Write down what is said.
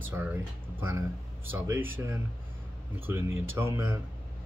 Sorry, the plan of salvation, including the atonement.